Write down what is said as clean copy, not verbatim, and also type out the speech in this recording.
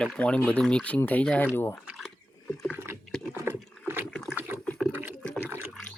એટલે પાણી બધું મિક્સિંગ થઈ જાય, જુઓ.